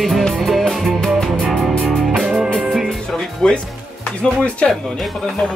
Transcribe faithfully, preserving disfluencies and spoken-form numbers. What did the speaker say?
Robi błysk i znowu jest ciemno, nie? Potem znowu.